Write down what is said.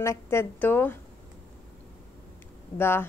Connected to the